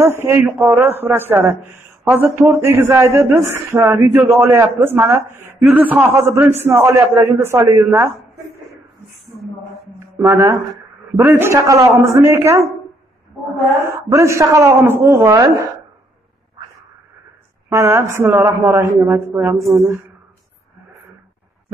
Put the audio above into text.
Eng yuqori vrachlari. Hozir 4 egizakni biz videoga olyapmiz. Mana Yulduzxon hozir birinchisini olyaptilar, Yulduz Soliyevna. Mana birinchi chaqalog'imiz nima ekan? Birinchi chaqalog'imiz o'g'il. Mana bismillahirrohmanirrohim deb aytib qo'yamiz uni.